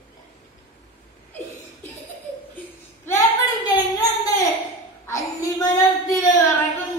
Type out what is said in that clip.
നിങ്ങളെന്ത് അല്ലിമലർത്തിലെ വിറകും.